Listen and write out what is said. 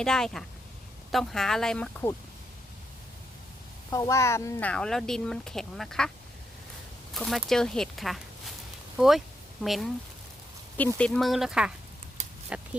ได้ค่ะ ต้องหาอะไรมาขุด เพราะว่ามันหนาวแล้วดินมันแข็งนะคะ ก็มาเจอเห็ดค่ะโอ้ยเหม็น กินติดมือเลยค่ะ กะทิ